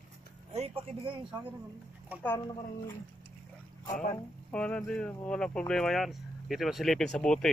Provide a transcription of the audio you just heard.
Ay, pakibigay sa akin ng ano. Magkano naman ang kapan? Wala problema yan. Pwede ba silipin sa buti?